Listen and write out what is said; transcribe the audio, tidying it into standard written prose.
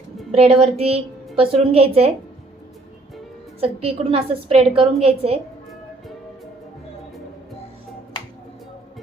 ब्रेडवरती पसरून घ्यायचं आहे, सगळीकडून असं स्प्रेड करून घ्यायचं आहे.